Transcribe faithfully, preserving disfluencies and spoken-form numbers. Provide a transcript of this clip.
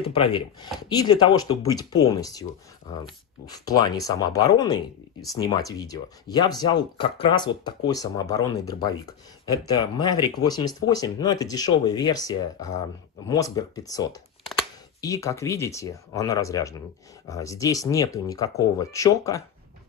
Это проверим. И для того, чтобы быть полностью э, в плане самообороны, снимать видео, я взял как раз вот такой самооборонный дробовик. Это Maverick восемьдесят восемь, но это дешевая версия э, Mossberg пятьсот. И, как видите, она разряжена. Здесь нету никакого чока.